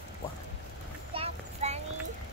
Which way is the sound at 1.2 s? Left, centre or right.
Right.